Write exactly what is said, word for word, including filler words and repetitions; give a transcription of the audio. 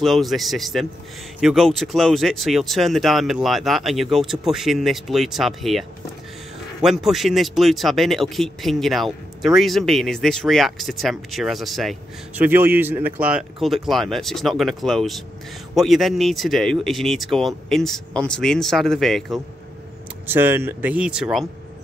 Close this system. You'll go to close it, so you'll turn the diamond like that, and you'll go to push in this blue tab here. When pushing this blue tab in, it'll keep pinging out. The reason being is this reacts to temperature, as I say. So if you're using it in the cli- colder climates, it's not gonna close. What you then need to do is you need to go on in, onto the inside of the vehicle, turn the heater on.